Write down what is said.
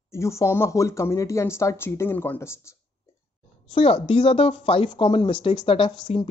You form a whole community and start cheating in contests. So yeah, these are the 5 common mistakes that I've seen